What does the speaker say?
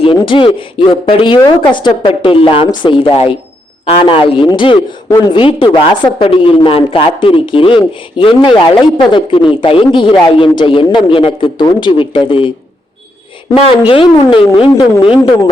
என்று எப்படியோ கஷ்டப்பட்டெல்லாம் செய்தாய். ஆனால் இன்று உன் வீட்டு வாசப்படியில் நான் காத்திருக்கிறேன். என்னை அழைப்பதற்கு நீ தயங்குகிறாய் என்ற எண்ணம் எனக்கு தோன்றிவிட்டது. நான் ஏன் உன்னை மீண்டும் மீண்டும்